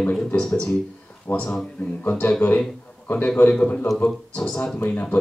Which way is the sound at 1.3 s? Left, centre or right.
Left.